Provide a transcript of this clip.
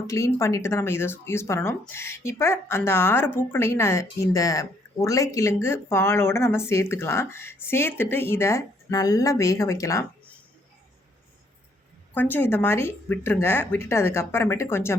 Clean பண்ணிட்டு தான் நம்ம இதை யூஸ் பண்ணணும். இப்போ அந்த 6 பூக்களையும் நான் இந்த உருளைக்கிழங்கு பாலோடு நம்ம சேர்த்துக்கலாம். சேர்த்துட்டு இதை நல்லா வேக வைக்கலாம். கொஞ்சம் இந்த மாதிரி விட்டுருங்க. விட்டுட்டு அதுக்கப்புறமேட்டு கொஞ்சம்.